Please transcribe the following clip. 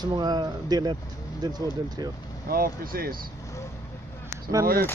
Så många del 1, del 2, del 3. Ja, precis. Så Men har ju.